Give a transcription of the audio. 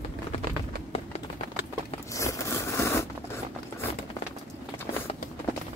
(no speech)